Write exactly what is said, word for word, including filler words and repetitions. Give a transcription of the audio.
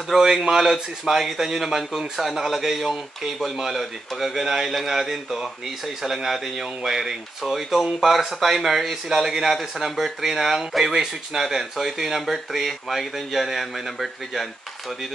Drawing mga lods is makikita nyo naman kung saan nakalagay yung cable mga lodi. Pagaganahin lang natin to, ni isa-isa lang natin yung wiring. So itong para sa timer is ilalagay natin sa number three ng three-way switch natin. So ito yung number three. Makikita nyo dyan, ayan, may number three dyan. So dito